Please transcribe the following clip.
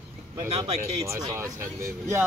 But not by Cade Swain. I saw his head moving. Yeah.